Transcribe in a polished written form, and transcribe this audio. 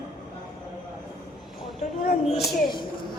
কতগুলো মিশে।